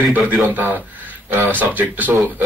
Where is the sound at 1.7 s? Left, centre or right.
Right.